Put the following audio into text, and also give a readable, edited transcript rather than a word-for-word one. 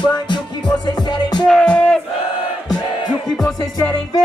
Bang, o que vocês querem ver? E o que vocês querem ver?